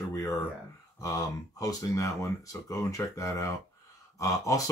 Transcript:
We are hosting that one, so go and check that out. Also,